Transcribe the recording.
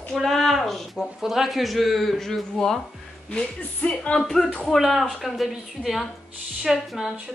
Trop large. Bon, faudra que je vois. Mais c'est un peu trop large comme d'habitude et un chut, mais un chut.